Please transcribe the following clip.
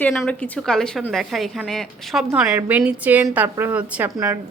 Chain আমরা কিছু collection দেখাই। এখানে সব ধরনের বেনি চেন, তারপরে হচ্ছে আপনার।